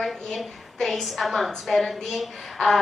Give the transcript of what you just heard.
In trace amounts. Meron ding